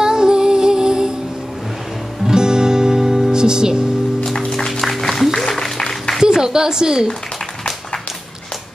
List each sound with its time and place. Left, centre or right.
0.0 s music: centre
2.2 s music: centre
4.3 s music: centre
6.2 s a woman's voice: centre